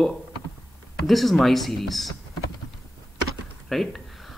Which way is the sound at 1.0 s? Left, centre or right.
Centre.